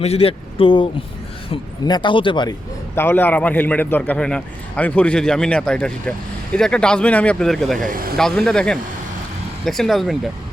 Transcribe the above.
আমি যদি একটু নেতা হতে পারি তাহলে আর আমার হেলমেটের দরকার হয় না। আমি পরিচয় দিই, আমি নেতা, এটা সেটা। এই যে একটা ডাস্টবিন আমি আপনাদেরকে দেখাই, ডাস্টবিনটা দেখেন, দেখছেন ডাস্টবিনটা?